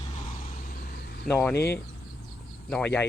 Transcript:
หน่อนี้ หน่อใหญ่